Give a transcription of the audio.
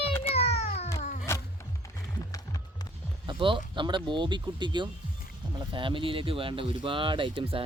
അപ്പോൾ നമ്മുടെ ബോബിക്കുട്ടിക്കും നമ്മളെ ഫാമിലിയിലേക്ക് വേണ്ട ഒരുപാട് ഐറ്റംസ്.